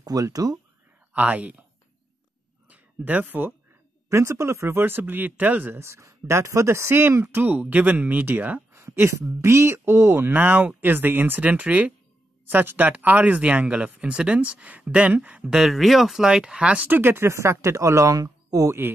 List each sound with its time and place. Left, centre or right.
0.0 s speech: right
1.1 s speech: right
2.7 s speech: right
4.1 s speech: right
5.8 s speech: right
9.4 s speech: right
10.3 s speech: right
15.6 s speech: centre
16.8 s speech: right